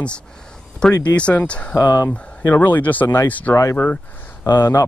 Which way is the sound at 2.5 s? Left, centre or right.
Left.